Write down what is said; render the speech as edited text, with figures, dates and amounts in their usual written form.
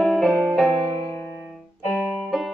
(no speech)